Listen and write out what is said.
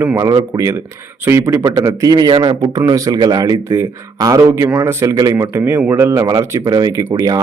வளரக்கூடியது. ஸோ இப்படிப்பட்ட அந்த தீமையான புற்றுநோய் செல்களை அழித்து ஆரோக்கியமான செல்களை மட்டுமே உடலில் வளர்ச்சி பெற வைக்கக்கூடிய.